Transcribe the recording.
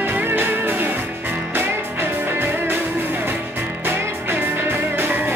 (no speech)